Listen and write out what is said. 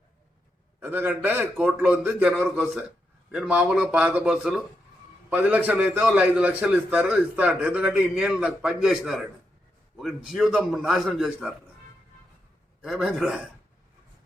ఎందుకంటే కోర్టులో ఉంది, జనవరికి వస్తే నేను మామూలుగా పాత బస్సులు 10 లక్షలు అయితే వాళ్ళు 5 లక్షలు ఇస్తారు, ఇస్తా అంటే. ఎందుకంటే ఇన్నేళ్ళు నాకు పని చేసినారండి, ఒక జీవితం నాశనం చేసినారు. ఏమైందిరా?